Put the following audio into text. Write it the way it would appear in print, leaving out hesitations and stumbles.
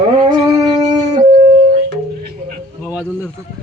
बाजूला धरतो.